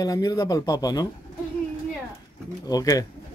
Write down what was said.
La mierda para el Papa, ¿no? No. ¿O qué?